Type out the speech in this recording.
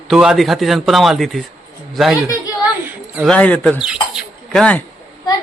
तू आधी खातीस आणि पुन्हा मला देतीस. राहिले राहिले तर काय?